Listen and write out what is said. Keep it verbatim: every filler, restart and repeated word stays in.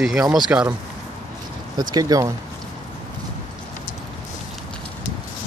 He almost got him. Let's get going.